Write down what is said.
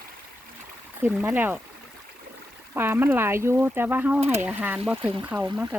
ขึ้นมาแล้ว ปลามันหลายอยู่ แต่ว่าเฮาให้อาหารบ่ถึงเขามันก็